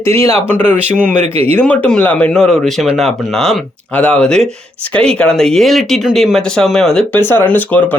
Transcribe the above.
தெரியல அப்படின்ற ஒரு விஷயமும் இருக்கு. இது மட்டும் இல்லாமல் இன்னொரு ஒரு விஷயம் என்ன அப்படின்னா, அதாவது ஸ்கை கடந்த 7 T20 மேட்சஸாவுமே வந்து பெருசாக ரன் ஸ்கோர் பண்ணல.